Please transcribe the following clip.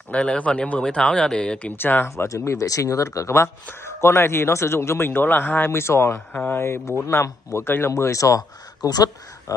Đây là cái phần em vừa mới tháo ra để kiểm tra và chuẩn bị vệ sinh cho tất cả các bác. Con này thì nó sử dụng cho mình đó là 20 sò, 2, 4, 5, mỗi kênh là 10 sò, công suất.